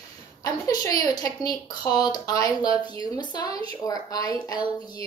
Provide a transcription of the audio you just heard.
I'm going to show you a technique called I Love You massage, or ILU.